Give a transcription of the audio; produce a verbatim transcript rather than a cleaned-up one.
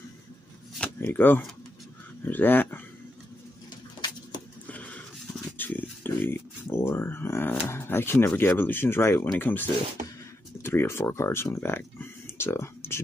There you go. There's that. One, two, three, four. Uh, I can never get evolutions right when it comes to the three or four cards from the back. So.